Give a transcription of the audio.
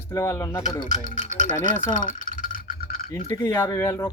వాళ్ళు ఉన్నప్పుడు కనీసం ఇంటికి 50,000 రూపాయలు.